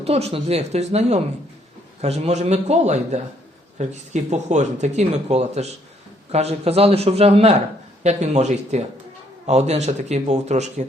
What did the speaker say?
Точно, дві, хтось знайомий. Каже, може, Микола йде? Каже, якийсь такий похожий, такий Микола. Теж каже, казали, що вже вмер. Як він може йти? А один ще такий був трошки.